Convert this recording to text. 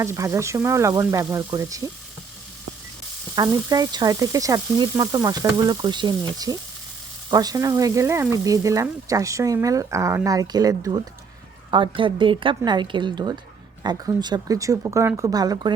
ভাজার সময়ও লবণ ব্যবহার করেছি। আমি প্রায় 6 থেকে 7 মিনিট মতো মশলাগুলো কষিয়ে নিয়েছি। কষানো হয়ে গেলে আমি দিয়ে দিলাম 400 ml নারকেলের দুধ, অর্থাৎ 1.5 কাপ নারকেল দুধ। এখন সব কিছু উপকরণ খুব ভালো করে